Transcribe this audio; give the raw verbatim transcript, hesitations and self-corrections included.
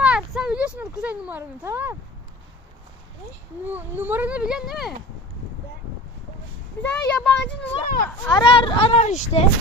Var. Sen biliyorsun Kuzey numaranı, tamam. Nu- numaranı biliyorsun değil mi? Bir tane yabancı numara var. Arar arar işte.